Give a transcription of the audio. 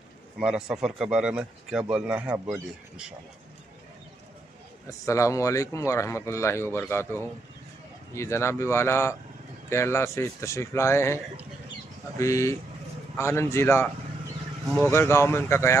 हमारा सफ़र के बारे में क्या बोलना है, आप बोलिए इंशाअल्लाह। अस्सलामुअलैकुम वरहमतुल्लाहि वबरकातुहू। ये जनाब वाला केरला से तशरीफ़ लाए हैं। अभी आनंद ज़िला मोगर गांव में उनका कयाम।